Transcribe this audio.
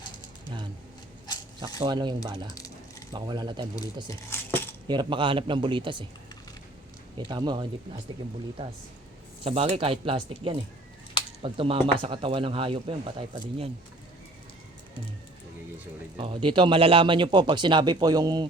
Yan. Saktuhan lang yung bala. Baka wala na tayong bulitas eh. Hirap makahanap ng bulitas eh. Kita mo, hindi plastic yung bulitas. Sa bagay, kahit plastic yan eh. Pag tumama sa katawan ng hayop yan, patay pa din yan. Magiging solid yun. Oh, dito malalaman nyo po pag sinabi po yung